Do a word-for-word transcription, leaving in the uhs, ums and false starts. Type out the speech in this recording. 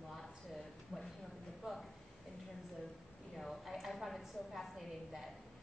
Lot to what came up in the book in terms of, you know, I, I found it so fascinating that.